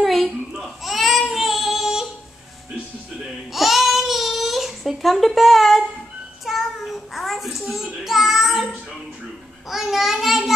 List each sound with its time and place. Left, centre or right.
0.0 s baby cry: centre
3.5 s a sound: centre
6.4 s child singing: centre
9.7 s a child's voice: centre